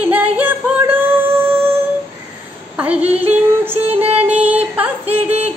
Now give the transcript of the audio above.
నయపుడు పల్లించిన నీ పసిడి.